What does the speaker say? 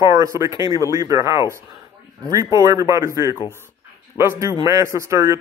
Cars so they can't even leave their house. Repo everybody's vehicles. Let's do mass hysteria.